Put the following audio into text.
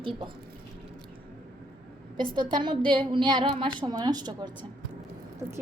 দিব। ব্যস্ততার মধ্যে উনি আরও আমার সময় নষ্ট করছেন। তো।